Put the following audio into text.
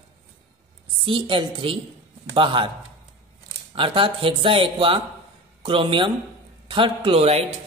Cl3 बाहर, अर्थात hexa aqua chromium third chloride.